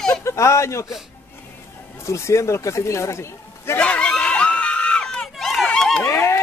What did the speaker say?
Años. Surciendo los calcetines, ahora sí.